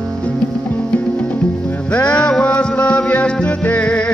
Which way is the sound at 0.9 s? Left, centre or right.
Centre.